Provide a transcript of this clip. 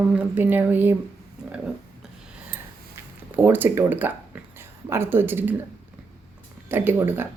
പിന്നെ ഈ ഓട്സ് ഇട്ട് കൊടുക്കാം. വറുത്ത് വെച്ചിരിക്കുന്ന തട്ടി കൊടുക്കാം.